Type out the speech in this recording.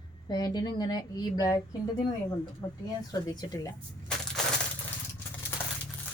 പാൻറ്റിന് ഇങ്ങനെ ഈ ബ്ലാക്കിന്റെതിന് ഞാൻ കണ്ടു, മറ്റേ ഞാൻ ശ്രദ്ധിച്ചിട്ടില്ല.